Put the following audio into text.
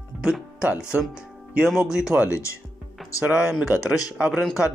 ብታልፍም የሞግዚቷ ልጅ ስራ የሚቀጥርሽ አብረን።